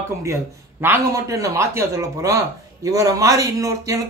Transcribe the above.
முடியாது. நாங்கள் மட்டும் என்ன மாத்தியா சொல்ல போகிறோம்? இவரை மாதிரி இன்னொருத்தனுக்கு.